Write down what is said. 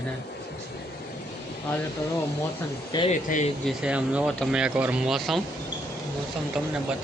આજે તો જો મોસમ કેવી થઈ ગઈ છે, આમ જુઓ તમે એકવાર મોસમ તમને બતાવ.